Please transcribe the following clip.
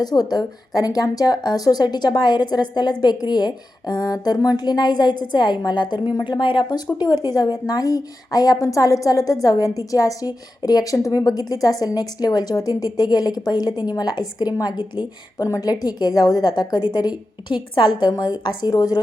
होतं, कारण की आमच्या सोसायटीच्या बाहेरच रस्त्यालाच बेकरी आहे. तर म्हटली नाही जायचंच आहे आई मला. तर मी म्हटलं मायरा आपण स्कूटीवरती जाऊयात. नाही आई आपण चालत चालतच जाऊया. आणि तिची अशी रिॲक्शन तुम्ही बघितलीच असेल, नेक्स्ट लेवलची होती. आणि तिथे गेले की पहिलं तिने मला आईस्क्रीम मागितली, पण म्हटलं ठीक आहे जाऊ देत आता, कधीतरी ठीक चालतं, मग अशी रोज रोज.